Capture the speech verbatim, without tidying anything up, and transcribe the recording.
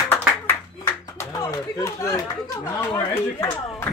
Now we're We call that, we call that Now we're R P educated. O.